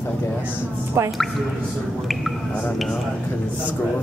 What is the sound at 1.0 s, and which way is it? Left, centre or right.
Speech, right.